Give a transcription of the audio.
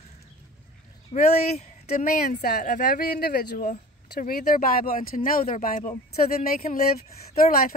really demands that of every individual to read their Bible and to know their Bible so then they can live their life.